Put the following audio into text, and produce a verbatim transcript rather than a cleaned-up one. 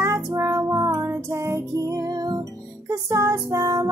That's where I wanna take you, 'cause stars fell.